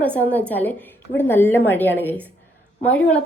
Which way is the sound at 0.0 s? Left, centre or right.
Centre.